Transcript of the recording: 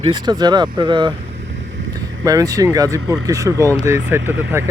ব্রিজটা যারা আপনারা ময়মনসিংহ, গাজীপুর, কিশোরগঞ্জ এই সাইডটাতে থাকেন।